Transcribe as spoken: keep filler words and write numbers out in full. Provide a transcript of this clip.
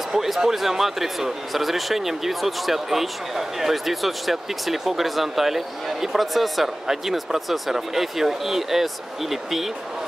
Используя матрицу с разрешением девятьсот шестьдесят эйч, то есть девятьсот шестьдесят пикселей по горизонтали, и процессор, один из процессоров Effio E, S или P,